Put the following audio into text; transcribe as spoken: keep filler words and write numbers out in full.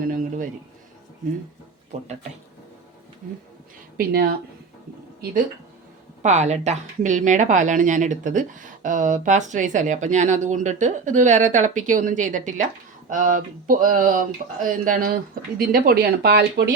അങ്ങോട്ട് വരും. പൊട്ടട്ടെ. പിന്നെ ഇത് പാലട്ടാ, മിൽമയുടെ പാലാണ് ഞാൻ എടുത്തത്. പാസ്ചറൈസ് അല്ലേ, അപ്പം ഞാൻ അതുകൊണ്ടിട്ട് ഇത് വേറെ തിളപ്പിക്കുകയൊന്നും ചെയ്തിട്ടില്ല. എന്താണ് ഇതിന്റെ പൊടിയാണ്, പാൽപ്പൊടി.